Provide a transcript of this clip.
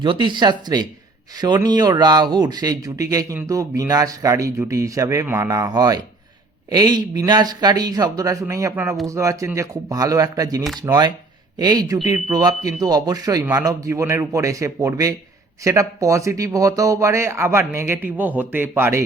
জ্যোতিষশাস্ত্রে শনি ও রাহুর সেই জুটিকে কিন্তু বিনাশকারী জুটি হিসাবে মানা হয়। এই বিনাশকারী শব্দটা শুনেই আপনারা বুঝতে পারছেন যে খুব ভালো একটা জিনিস নয়। এই জুটির প্রভাব কিন্তু অবশ্যই মানব জীবনের উপর এসে পড়বে। সেটা পজিটিভ হতেও পারে, আবার নেগেটিভও হতে পারে।